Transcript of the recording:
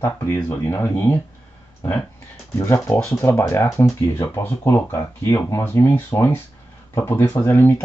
Está preso ali na linha, né? E eu já posso trabalhar com o quê? Já posso colocar aqui algumas dimensões para poder fazer a limitação.